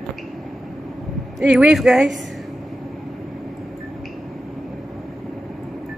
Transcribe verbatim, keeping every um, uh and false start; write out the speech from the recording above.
Hey, wave guys.